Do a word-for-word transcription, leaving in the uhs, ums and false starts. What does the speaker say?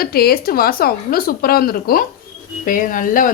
Taste வாசம் அவ்வளோ சூப்பராக வந்துருக்கும். இப்போ நல்லா.